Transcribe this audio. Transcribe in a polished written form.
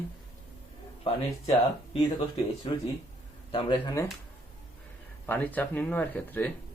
পানির চাপ P equals to H rho g। তা আমরা এখানে পানির চাপ নির্ণয়ের ক্ষেত্রে